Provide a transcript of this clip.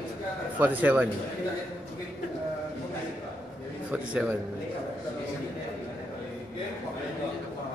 47. 47.